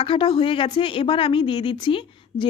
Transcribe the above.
মাখাটা হয়ে গেছে। এবার আমি দিয়ে দিচ্ছি যে